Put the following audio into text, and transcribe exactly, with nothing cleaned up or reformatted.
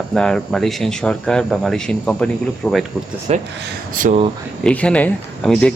আপনার মালয়েশিয়ান সরকার বা মালয়েশিয়ান কোম্পানিগুলো প্রোভাইড করতেছে। সো এইখানে আমি দেখ।